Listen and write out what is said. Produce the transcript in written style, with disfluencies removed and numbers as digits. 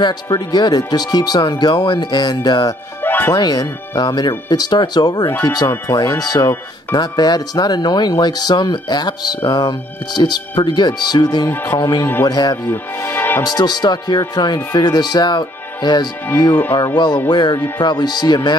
Track's pretty good. It just keeps on going and playing, and it starts over and keeps on playing, so not bad. It's not annoying like some apps. It's pretty good, soothing, calming, what have you. I'm still stuck here trying to figure this out. As you are well aware, you probably see a